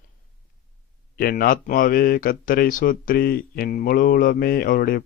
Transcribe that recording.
என் ஆத்மாவே கர்த்தரை ஸ்தோத்திரி, என் முழு உள்ளமே அவருடைய.